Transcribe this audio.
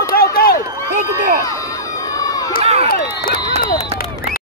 Go, go! Hold the ball! Good run! Good run!